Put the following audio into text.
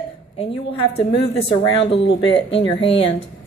And you will have to move this around a little bit in your hand.